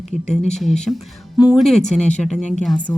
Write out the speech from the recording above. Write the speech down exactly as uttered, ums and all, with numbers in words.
ഇട്ടതിന് ശേഷം മൂടി വെച്ചതിന് ശേഷം കേട്ടോ ഞാൻ ഗ്യാസ്.